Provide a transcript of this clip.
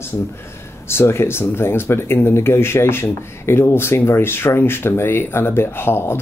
And circuits and things, but in the negotiation it all seemed very strange to me and a bit hard.